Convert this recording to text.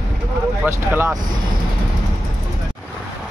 First class.